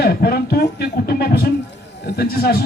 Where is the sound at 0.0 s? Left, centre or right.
Left.